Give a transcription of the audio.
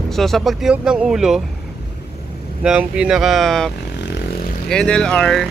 So sa pag-tilt ng ulo ng pinaka NLR.